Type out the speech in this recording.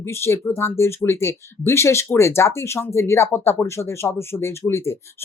বিশ্বের প্রধান দেশগুলিতে, বিশেষ করে জাতিসংঘের নিরাপত্তা পরিষদের সদস্য দেশগুলিতে।